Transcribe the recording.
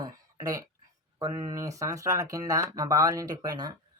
అంటే కొన్ని సంవత్సరాల కింద మా బావ వాళ్ళ ఇంటికి పోయినా.